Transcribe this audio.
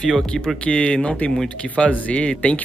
Fio aqui porque não tem muito o que fazer, tem que